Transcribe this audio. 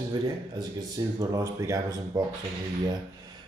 Video. As you can see, we've got a nice big Amazon box on the